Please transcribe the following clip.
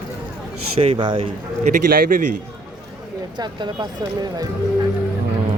সেই ভাই, এটা কি লাইব্রেরি? চারতলা পাঁচতলা মেয়ে লাইব্রেরি।